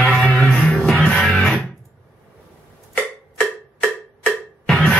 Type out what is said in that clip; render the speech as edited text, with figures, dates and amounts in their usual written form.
(no speech)